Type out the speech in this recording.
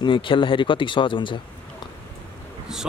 खेल्दाखेरि कति सहज हुन्छ?